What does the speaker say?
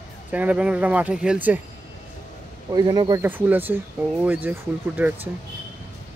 চ্যাংড়া প্যাংড়াটা মাঠে খেলছে, ওইখানেও কয়েকটা ফুল আছে, ওই যে ফুল ফুটে রাখছে।